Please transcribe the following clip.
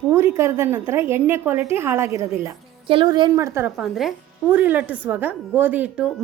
ಪೂರಿ ಕರೆದ ನಂತರ ಎಣ್ಣೆ ಕ್ವಾಲಿಟಿ ಹಾಳಾಗಿರೋದಿಲ್ಲ. ಕೆಲವ್ರು ಏನು ಮಾಡ್ತಾರಪ್ಪ ಅಂದರೆ ಪೂರಿ ಲಟ್ಟಿಸುವಾಗ ಗೋಧಿ ಹಿಟ್ಟು,